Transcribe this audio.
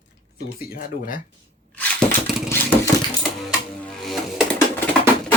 สูสีน่าดูนะ